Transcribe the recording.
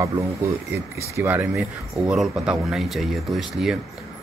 आप लोगों को एक इसके बारे में ओवरऑल पता होना ही चाहिए। तो इसलिए।